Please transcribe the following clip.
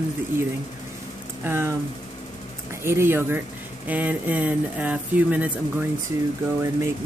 The eating. I ate a yogurt, and in a few minutes I'm going to go and make